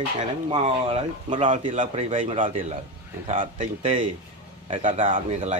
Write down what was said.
ថ្ងៃហ្នឹងមកឥឡូវមកដល់ទៀតឡើយព្រៃវែងមកដល់ទៀតឡើយខ្ញុំថាអត់ទិញទេហើយគាត់ថាអត់មានកន្លែង។